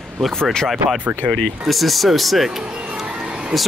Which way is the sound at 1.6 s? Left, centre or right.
Centre.